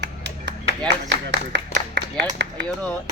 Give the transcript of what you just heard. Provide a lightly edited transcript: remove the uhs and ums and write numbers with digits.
ಇವರು.